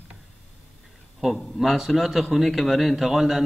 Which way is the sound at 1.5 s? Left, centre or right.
Centre.